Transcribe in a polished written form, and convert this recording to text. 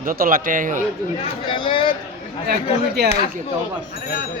যত লাখ টাকাই হোক। 1 কোটি টাকা হয়েছে তাও 500।